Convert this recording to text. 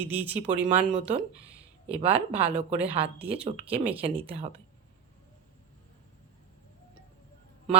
দিয়েছি পরিমাণ মতন। এবার ভালো করে হাত দিয়ে চটকে মেখে নিতে হবে।